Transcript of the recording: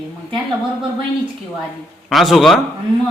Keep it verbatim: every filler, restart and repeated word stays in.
मग त्यांना बरोबर बहिणीच किंवा आली. असो का? आणि मग.